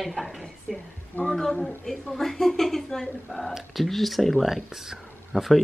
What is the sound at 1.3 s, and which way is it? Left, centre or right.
Speech, centre.